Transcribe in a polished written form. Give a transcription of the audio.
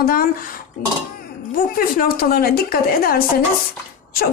Bu püf noktalarına dikkat ederseniz çok